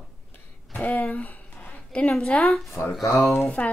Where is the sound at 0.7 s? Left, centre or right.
Left.